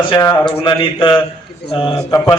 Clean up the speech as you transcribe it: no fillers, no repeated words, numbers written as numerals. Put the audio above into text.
अशा रुग्णांनी इथं तपास.